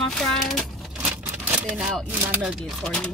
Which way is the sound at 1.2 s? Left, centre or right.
Right.